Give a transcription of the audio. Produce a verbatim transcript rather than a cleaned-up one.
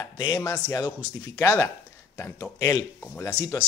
Demasiado justificada. Tanto él como la situación.